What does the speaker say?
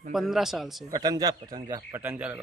15 साल से। पटंजा पटंजा पटंजा।